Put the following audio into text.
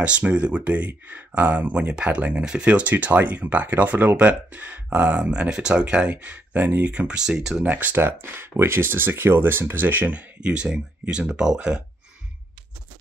Smooth it would be when you're pedaling. And if it feels too tight, you can back it off a little bit. And if it's okay, then you can proceed to the next step, which is to secure this in position using the bolt here.